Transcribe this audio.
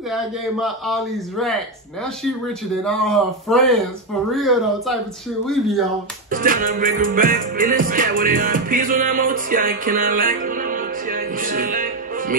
I gave my all these racks. Now she richer than all her friends. For real though, type of shit we be on. Down, I break her back. In the scat with the peas when I'm OT, I cannot lack. Shit. Me.